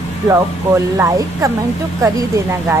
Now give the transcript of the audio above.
Blog को like comment तो कर ही देना गाइस।